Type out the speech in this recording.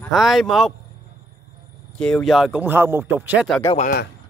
2-1. Chiều giờ cũng hơn một chục set rồi các bạn à.